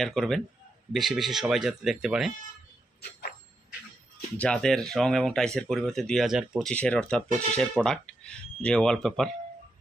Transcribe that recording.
করবেন বেশি বেশি, সবাই যাতে দেখতে পারে। যাদের রং এবং টাইলসের পরিবর্তে 2025-এর অর্থাৎ 25-এর প্রোডাক্ট যে ওয়ালপেপার।